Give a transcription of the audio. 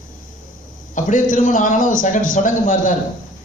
அப்படியே திருமணம் ஆனாலும் ஒரு சடங்கு மாதிரி தான் இருக்கும்.